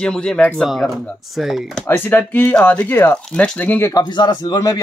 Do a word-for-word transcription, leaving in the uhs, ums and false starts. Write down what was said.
मुझे, मैं एक्सेप्ट करूंगा। सही। इसी टाइप की देखिए नेक्स्ट देखेंगे काफी सारा सिल्वर में भी।